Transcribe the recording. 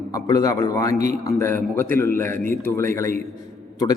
அப்பொழுது அவள் வாங்கி அந்த முகத்தில் உள்ள நீர்த்துவளைகளை.